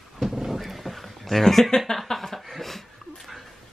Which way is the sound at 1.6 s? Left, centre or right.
Centre.